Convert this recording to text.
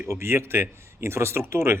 Об'єкти інфраструктури.